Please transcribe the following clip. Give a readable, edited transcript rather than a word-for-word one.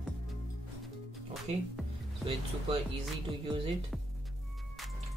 Okay, so it's super easy to use it.